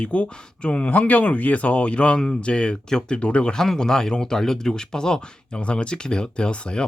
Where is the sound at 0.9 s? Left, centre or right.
Left.